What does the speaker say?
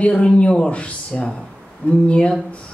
Вернешься, нет.